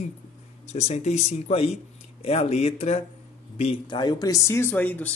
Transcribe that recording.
65 aí é a letra B, tá? Eu preciso aí do